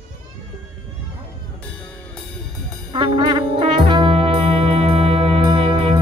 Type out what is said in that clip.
(no speech)